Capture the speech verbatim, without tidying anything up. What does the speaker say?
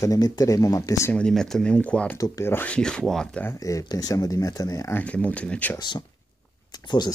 Ne metteremo, ma pensiamo di metterne un quarto per ogni ruota e pensiamo di metterne anche molto in eccesso. Forse.